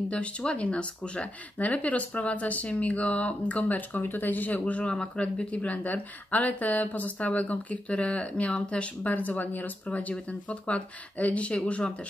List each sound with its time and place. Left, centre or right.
0.6 s speech: left
9.0 s speech: left